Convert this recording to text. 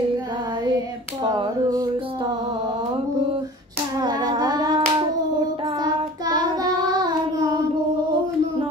গায়ে পরস্তব, সারা রাত ফোটা তারা নব।